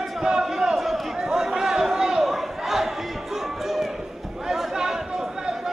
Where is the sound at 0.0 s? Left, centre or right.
Centre.